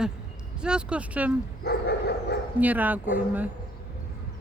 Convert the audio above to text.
W związku z czym nie reagujmy.